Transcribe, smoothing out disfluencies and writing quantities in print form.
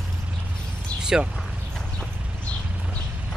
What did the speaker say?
Все.